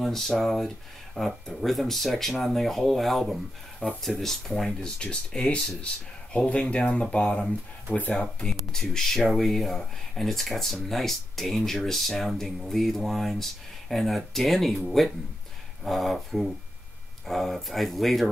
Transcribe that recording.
Solid. The rhythm section on the whole album up to this point is just aces, holding down the bottom without being too showy, and it's got some nice dangerous sounding lead lines. And Danny Whitten, who I later